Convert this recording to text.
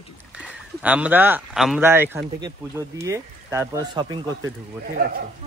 আমরা এখান থেকে পুজো দিয়ে তারপর শপিং করতে ঢুকবো, ঠিক আছে?